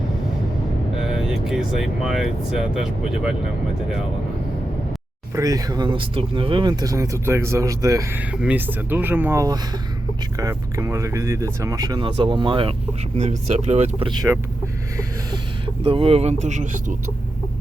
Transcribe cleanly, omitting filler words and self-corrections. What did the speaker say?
який займається теж будівельними матеріалами. Приїхав на наступне вивантаження. Тут, як завжди, місця дуже мало. Чекаю, поки може відійде ця машина, заламаю, щоб не відцеплювати причеп. Довивантажусь тут.